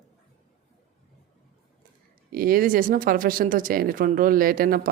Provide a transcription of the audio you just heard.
ఏది చేసినా పర్ఫెక్షన్తో చేయండి. 2 రోజులు లేట్ అయినా.